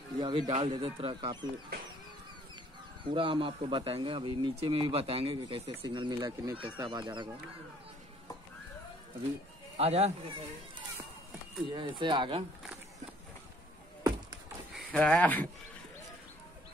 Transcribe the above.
ये अभी डाल देते थोड़ा काफ़ी पूरा हम आपको बताएंगे, अभी नीचे में भी बताएंगे कि कैसे सिग्नल मिला कि नहीं, कैसा आवाज़ आ रहा है। अभी आ जा, ये ऐसे आ गया।